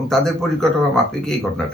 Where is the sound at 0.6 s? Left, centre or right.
Centre.